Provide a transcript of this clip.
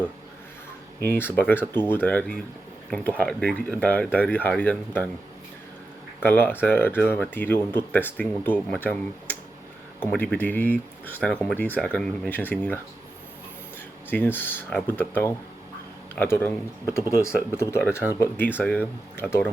Ini sebagai satu diary untuk diary harian, dan kalau saya ada material untuk testing untuk macam komedi berdiri, stand up comedy, saya akan mention sini lah. Since I pun tak tahu ada orang betul-betul betul-betul ada chance buat gig saya atau orang.